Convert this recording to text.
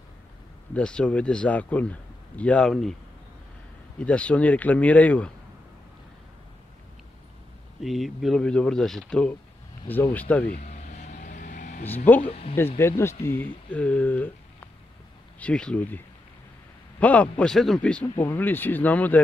Da se uvede zakon javni i da se oni reklamiraju i bilo bi dobro da se to zaustavi. Zbog bezbednosti svih ljudi. Pa, po Svetom pismu, po Bibliji svi znamo da je